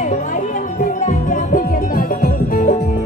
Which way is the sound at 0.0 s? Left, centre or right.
Left.